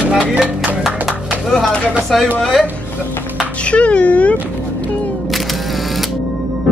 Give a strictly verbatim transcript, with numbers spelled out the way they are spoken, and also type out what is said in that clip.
लागी। ओ हाजको सही भयो है।